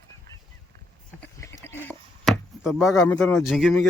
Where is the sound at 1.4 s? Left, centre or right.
Centre.